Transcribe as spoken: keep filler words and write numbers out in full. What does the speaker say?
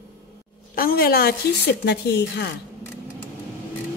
ตั้งเวลาที่ สิบ นาทีค่ะ